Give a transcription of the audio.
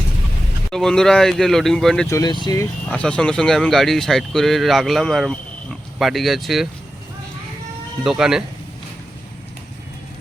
তো বন্ধুরা, এই যে লোডিং পয়েন্টে চলে এসেছি। আসার সঙ্গে সঙ্গে আমি গাড়ি সাইড করে রাখলাম, আর পার্টি গেছে দোকানে।